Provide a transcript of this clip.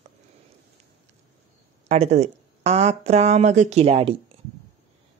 അടുത്തത് ആക്രാമക് കിലാടി.